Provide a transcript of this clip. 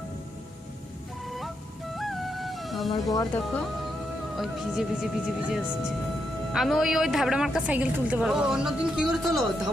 আমার বর দেখো ওই ভিজে ভিজে ভিজে ভিজে আসছে। আমি ওই ওই ধাবড়া মার্কা সাইকেল তুলতে পারবো। অন্যদিন কি করে তোলো?